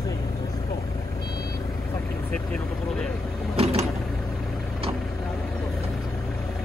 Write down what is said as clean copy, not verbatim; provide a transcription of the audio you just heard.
押すと、さっきの設定のところで。なるほど。